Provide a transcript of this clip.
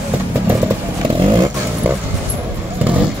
(no speech)